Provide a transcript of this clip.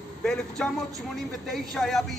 ב-1989 היה.